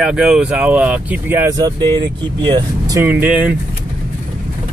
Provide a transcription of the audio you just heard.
How it goes. I'll keep you guys updated, keep you tuned in.